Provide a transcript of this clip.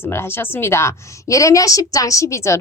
하셨습니다. 예레미야 10장 12절.